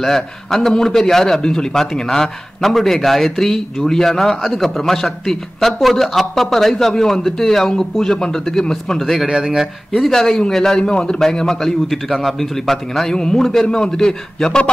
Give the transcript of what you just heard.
அந்த 3 பேர் யாரு அப்படின்னு சொல்லி பார்த்தீங்கன்னா நம்மளுடைய காயத்ரி, ஜூலியானா, அதுக்கப்புறமா சக்தி. தற்போது அப்பப்ப ரைசாவையும் வந்துட்டு அவங்க பூஜை பண்றதுக்கு மிஸ் பண்றதே கிடையாதுங்க. எதுக்காக இவங்க எல்லாருமே வந்துட்டு பயங்கரமா கழுவி ஊத்திட்டு இருக்காங்க அப்படின்னு சொல்லி பார்த்தீங்கன்னா, இவங்க 3 பேருமே வந்துட்டு எப்ப